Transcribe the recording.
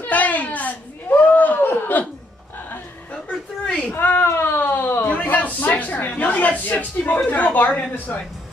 Thanks. Yeah. Number 3. Oh. You only got six. You only got 60 more to go, Barb. On this side.